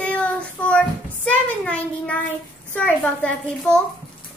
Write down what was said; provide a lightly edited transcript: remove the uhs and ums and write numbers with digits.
It was for $7.99. Sorry about that, people.